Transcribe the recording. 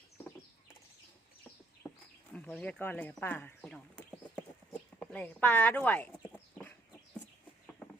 ผมเรียกก็แหล่ป่าพี่น้อง แหล่ปลาด้วย